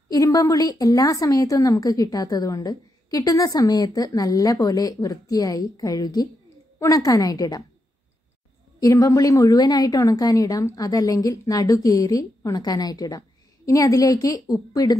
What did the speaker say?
ഇരുമ്പമ്പുളി എല്ലാ സമയത്തും നമുക്ക് കിട്ടാത്തതുകൊണ്ട് കിട്ടുന്ന സമയത്ത് നല്ല പോലെ വൃത്തിയായി കഴുകി ഉണക്കാനായിട്ടിടാം. ഇരുമ്പമ്പുളി മുഴുവനായിട്ട് ഉണക്കാനിടാം, അതല്ലെങ്കിൽ നടുകീറി ഉണക്കാനായിട്ടിടാം. ഇനി അതിലേക്ക് ഉപ്പിടുന്ന.